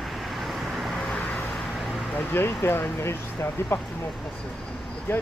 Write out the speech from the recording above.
L'Algérie, c'était un département français.